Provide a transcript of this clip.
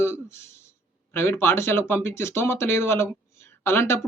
Private పాఠశాలకు పంపించే స్తోమత లేదు వాళ్ళకు. అలాంటప్పుడు.